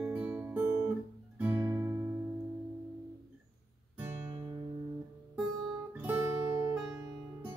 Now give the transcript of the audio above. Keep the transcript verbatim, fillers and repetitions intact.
(no speech)